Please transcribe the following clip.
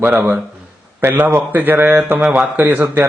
બરાબર. પહેલા વખતે જ્યારે તમે વાત કરી હશે ત્યારે.